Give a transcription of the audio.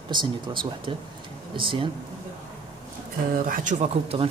بس ال nucleus وحده. زين، راح تشوف اكو طبعا.